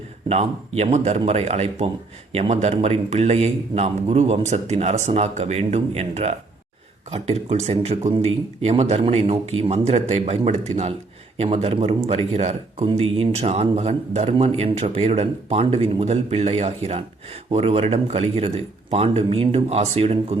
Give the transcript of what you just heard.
நாம் யம தர்மரை அழைப்போம். யம தர்மரின் பிள்ளையை நாம் குரு வம்சத்தின் அரசனாக்க வேண்டும் என்றார். காட்டிற்குள் சென்று குந்தி யம தர்மனை நோக்கி மந்திரத்தை பயன்படுத்தினாள். யம தர்மரும் வருகிறார். குந்தி ஈன்ற ஆண்மகன் தர்மன் என்ற பெயருடன் பாண்டுவின் முதல் பிள்ளையாகிறான். ஒரு வருடம் கழிகிறது. பாண்டு மீண்டும் ஆசையுடன்.